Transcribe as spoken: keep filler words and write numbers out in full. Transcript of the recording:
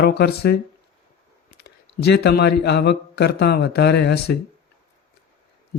કરશે, જે તમારી આવક કરતાં વધારે હશે.